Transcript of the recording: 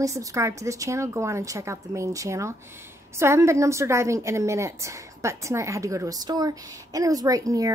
Subscribe to this channel, go on and check out the main channel. So I haven't been dumpster diving in a minute, but tonight I had to go to a store and it was right near.